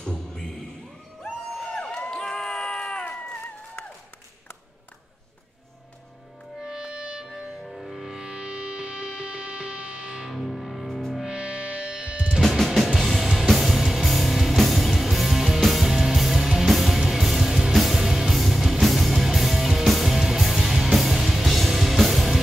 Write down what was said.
From me.